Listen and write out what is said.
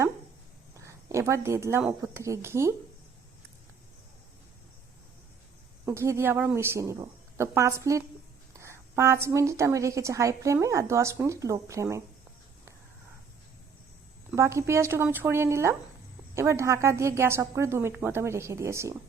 এবার দিয়ে দিলাম ওপর থেকে ঘি। ঘি দিয়ে আবারও মিশিয়ে নিব। তো 5 মিনিট আমি রেখেছি হাই ফ্লেমে আর 10 মিনিট লো ফ্লেমে। বাকি পেঁয়াজটুকু আমি ছড়িয়ে নিলাম। এবার ঢাকা দিয়ে গ্যাস অফ করে 2 মিনিট মতো আমি রেখে দিয়েছি।